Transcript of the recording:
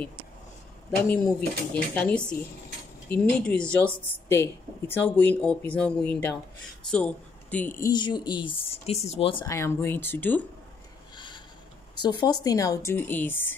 Let me move it again. Can you see? The needle is just there. It's not going up, it's not going down. So the issue is, this is what I am going to do. So first thing I'll do is